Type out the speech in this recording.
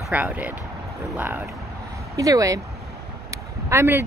Crowded or loud. Either way, I'm gonna